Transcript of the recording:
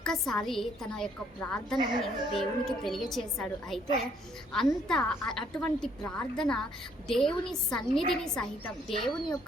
ఒక్కసారి తన యొక్క ప్రార్థనని దేవునికి తెలియచేశాడు. అయితే అటువంటి ప్రార్థన దేవుని సన్నిధిని సహితం, దేవుని యొక్క